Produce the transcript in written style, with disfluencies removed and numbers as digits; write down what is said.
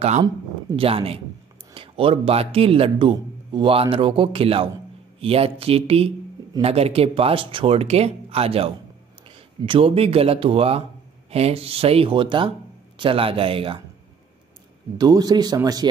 काम जाने और बाकी लड्डू वानरों को खिलाओ या चींटी नगर के पास छोड़ के आ जाओ। जो भी गलत हुआ है सही होता चला जाएगा। दूसरी समस्या।